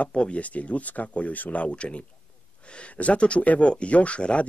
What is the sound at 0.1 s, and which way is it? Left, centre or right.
Speech, left.